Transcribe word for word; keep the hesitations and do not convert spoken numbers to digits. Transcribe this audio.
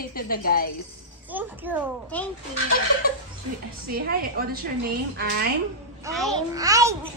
To the guys. Thank you. Thank you. Say, say hi. What is your name? I'm... I'm I.